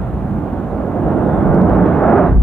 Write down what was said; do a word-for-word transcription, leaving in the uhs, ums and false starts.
(no speech)